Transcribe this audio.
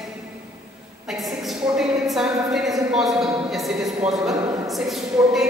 Next, 614 with 715, is it possible? Yes, it is possible. 614.